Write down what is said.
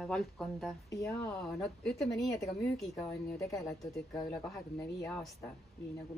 Valdkonda? Jaa, no ütleme nii, et ega müügiga on ju tegeletud ikka üle 25 aasta, nii nagu.